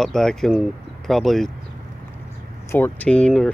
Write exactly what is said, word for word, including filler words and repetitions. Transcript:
Back in probably fourteen or